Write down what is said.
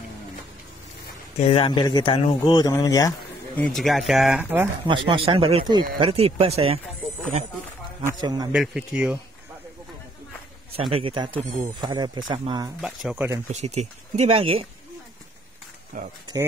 Oke, sambil kita nunggu teman-teman ya. Ini juga ada apa? Ngos-ngosan baru tiba saya. Ya, langsung ngambil video. Sampai kita tunggu Farel bersama Pak Joko dan Bu Siti. Ini Bang Gi. Oke.